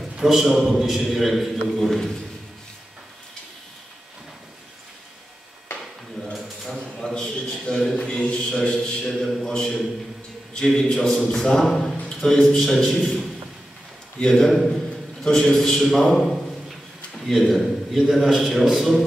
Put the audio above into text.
Proszę o podniesienie ręki do góry. Raz, dwa, trzy, cztery, pięć, sześć, siedem, osiem, 9 osób za. Kto jest przeciw? 1. Kto się wstrzymał? 1. 11 osób.